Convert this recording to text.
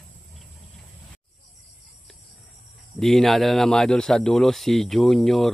Dinadala na mga idol sa dulo si Junior.